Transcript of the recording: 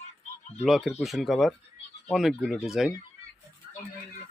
ব্লকের cushion cover, অনেকগুলো design.